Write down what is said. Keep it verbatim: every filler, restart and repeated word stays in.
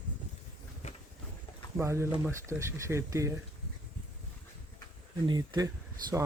बाजूला मस्त अशी शेती आहे आणि इथे स्वामी.